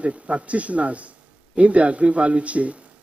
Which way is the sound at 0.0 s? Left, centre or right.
Right.